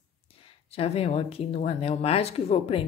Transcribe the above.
Já venho aqui no anel mágico e vou prender.